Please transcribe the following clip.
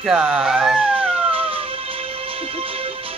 Ka.